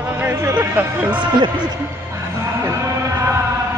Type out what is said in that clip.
Kay sir.